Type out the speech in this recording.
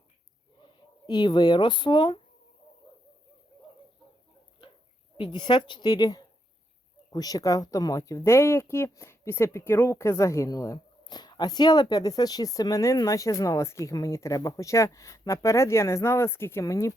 І виросло 54 кущика томатів. Деякі після пікіровки загинули. А сіяла 56 семенин, наче знала, скільки мені треба. Хоча наперед я не знала, скільки мені.